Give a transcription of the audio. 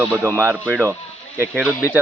બધો માર પડ્યો કે ખેડૂત બિચારો.